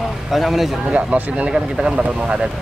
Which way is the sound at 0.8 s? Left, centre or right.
Right.